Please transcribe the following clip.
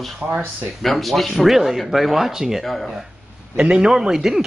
Car sick. Wir haben es nicht Really? By watching it? Ja. And they normally didn't.